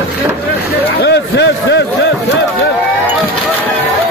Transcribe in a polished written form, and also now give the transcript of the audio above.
هز هز هز هز هز.